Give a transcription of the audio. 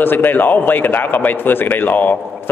សេចក្តីល្អវ័យកណ្ដាលក៏បីធ្វើសេចក្តីល្អ។